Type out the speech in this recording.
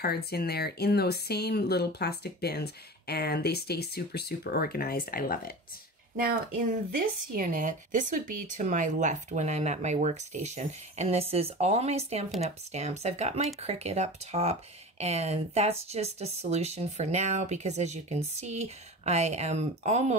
Cards in there in those same little plastic bins, and they stay super, super organized. I love it. Now in this unit, this would be to my left when I'm at my workstation, and this is all my Stampin' Up! Stamps. I've got my Cricut up top, and that's just a solution for now because as you can see, I am almost